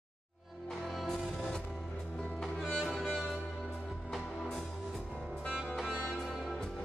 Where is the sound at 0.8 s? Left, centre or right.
Centre.